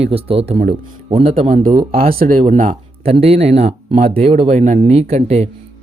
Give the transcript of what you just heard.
నీకు స్తోత్రములు. ఉన్నతమందు ఆశడై ఉన్న తండ్రినైనా మా దేవుడవైన నీకంటే.